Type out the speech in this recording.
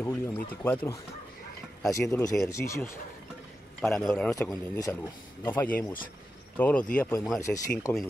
Julio 2024, haciendo los ejercicios para mejorar nuestra condición de salud. No fallemos, todos los días podemos hacer 5 minutos.